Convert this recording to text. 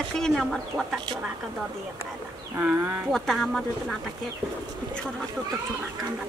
देखिए ने हमर पोता चोरा के दऽ दिए खाय ला। पोता हमर इतना तक छोड़ा तो चोरा के हमरा।